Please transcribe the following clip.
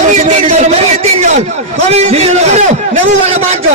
Committee তিনজন, committee তিনজন, committee তিনজন, লেবু বালা পাঁচজন।